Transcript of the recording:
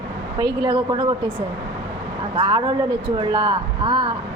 పైకి లేకుండా కొట్టేశారు. ఆడోళ్ళని చూడాల.